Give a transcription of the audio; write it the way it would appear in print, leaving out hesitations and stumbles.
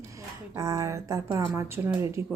আর তারপর আমার জন্য রেডি।